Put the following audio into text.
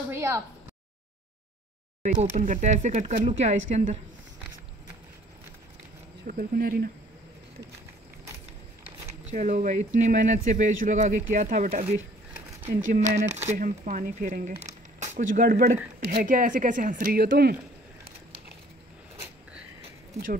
भैया आप ओपन करते हैं, ऐसे कट कर लूँ क्या इसके अंदर? शक्ल को नहीं ना। चलो भाई, इतनी मेहनत से पेज लगा के किया था, बट अभी इनकी मेहनत पे हम पानी फेरेंगे। कुछ गड़बड़ है क्या? ऐसे कैसे हंस रही हो तुम? जो।